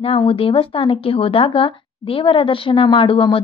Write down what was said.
ನಾವು ದೇವಸ್ಥಾನಕ್ಕೆ ಹೋದಾಗ ದೇವರ ದರ್ಶನ ಮಾಡುವ ಮೊದಲು.